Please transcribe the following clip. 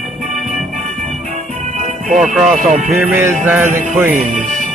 4 across on pyramids, nines, and queens.